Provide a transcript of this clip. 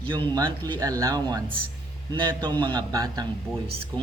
Yung monthly allowance netong mga batang boys. Kung